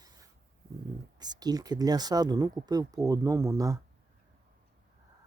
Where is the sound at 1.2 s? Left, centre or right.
Centre.